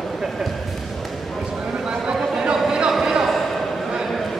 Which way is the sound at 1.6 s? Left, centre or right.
Centre.